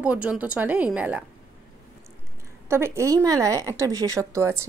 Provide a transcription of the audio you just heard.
পর্যন্ত চলে এই মেলা। তবে এই মেলায় একটা বিশেষত্ব আছে।